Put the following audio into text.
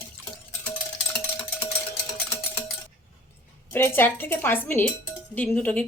প্রায় 4 থেকে 5 মিনিট ডিম দুটোকে